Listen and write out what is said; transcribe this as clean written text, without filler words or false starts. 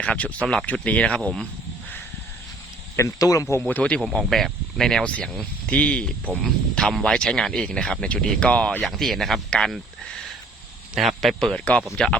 ครับสำหรับชุดนี้นะครับผม เป็นตู้ลำโพงบลูทูธที่ผมออกแบบในแนวเสียงที่ผมทำไว้ใช้งานเองนะครับ ในชุดนี้ก็อย่างที่เห็นนะครับการ นะครับไปเปิดก็ผมจะอัพ